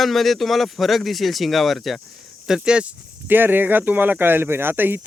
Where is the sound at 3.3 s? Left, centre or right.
Right.